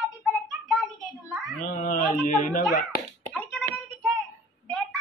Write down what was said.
पलट के गाली दे दूंगा। हाँ, ये ना। हल्के में नहीं दिखे। बेटा।